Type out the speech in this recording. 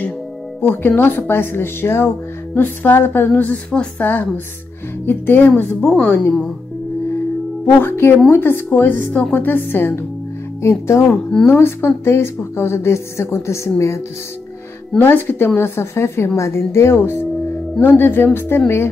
Porque nosso Pai Celestial nos fala para nos esforçarmos e termos bom ânimo, porque muitas coisas estão acontecendo. Então, não espanteis por causa destes acontecimentos. Nós que temos nossa fé firmada em Deus, não devemos temer.